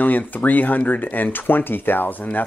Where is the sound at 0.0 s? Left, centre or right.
Left.